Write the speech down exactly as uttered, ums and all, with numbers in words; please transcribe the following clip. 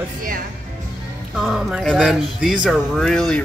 Yeah. Oh my And then gosh. these are really,